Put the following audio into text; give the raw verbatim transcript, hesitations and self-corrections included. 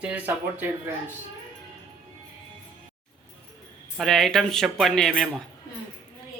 చేసి సపోర్ట్ చేయండి ఫ్రెండ్స్. మరి ఐటమ్స్ చెప్పు అన్నీ ఏమేమో.